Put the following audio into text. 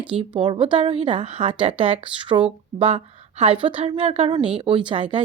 কি পর্বতারোহীরা heart attack, stroke বা হাইপোথার্মিয়ার কারণে ওই জায়গায়।